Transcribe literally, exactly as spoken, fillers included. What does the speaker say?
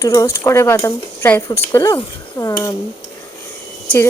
একটু রোস্ট করে বাদাম, ড্রাই ফ্রুটসগুলো চিড়ে।